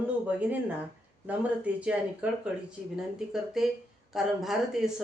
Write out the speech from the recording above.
बंधू भगिनींना नम्रतेची आणि कळकळीची विनंती करते, कारण भारतीय.